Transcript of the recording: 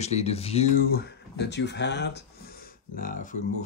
The view that you've had. Now if we move